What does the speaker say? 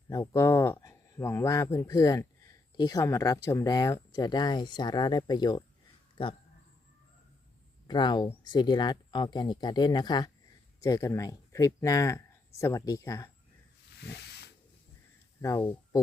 เราก็หวังว่าเพื่อนๆ ที่เข้ามารับชมแล้วจะได้สาระได้ประโยชน์ กับ เราศิริรัตน์ออร์แกนิกการ์เด้นนะคะ เจอกันใหม่คลิปหน้า สวัสดีค่ะ เราปลูก